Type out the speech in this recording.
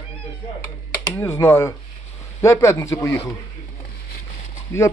Не знаю. Я п'ятницю поїхав. Я.